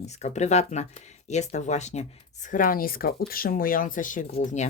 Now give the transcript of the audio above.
Schronisko prywatne. Jest to właśnie schronisko utrzymujące się głównie.